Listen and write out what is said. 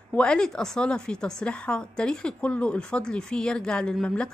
وقالت أصالة في تصريحها: تاريخي كله الفضل فيه يرجع للمملكة.